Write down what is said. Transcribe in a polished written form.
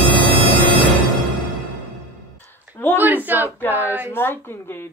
What is up, guys? Mike and Gage.